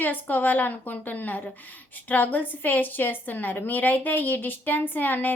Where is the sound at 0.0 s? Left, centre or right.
Left.